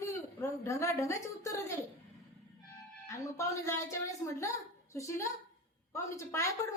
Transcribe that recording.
ढंगा ढंगाची उत्तरं दिले. आणि मग पाहुणे जायच्या वेळेस म्हटलं, सुशीला, पाहुणीचे पाय पड.